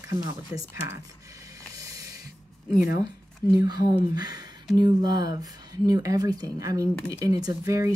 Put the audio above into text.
Come out with this path. You know, new home, new love, new everything. I mean, and it's a very